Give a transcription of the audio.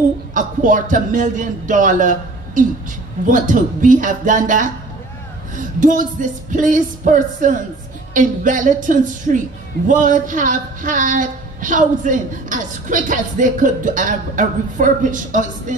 $250,000 each. We have done that? Those displaced persons in Wellington Street would have had housing as quick as they could refurbish Oyston.